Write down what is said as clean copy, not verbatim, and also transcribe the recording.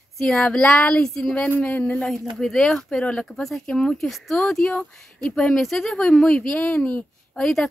Sin hablar y sin verme en los videos, pero lo que pasa es que mucho estudio y pues en mi estudio voy muy bien y ahorita.